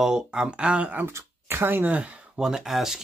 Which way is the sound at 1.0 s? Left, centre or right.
Right.